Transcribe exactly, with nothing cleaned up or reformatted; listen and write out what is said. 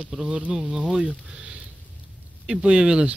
Прогорнув ногою і появилась.